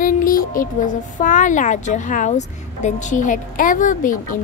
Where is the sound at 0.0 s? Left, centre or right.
Left.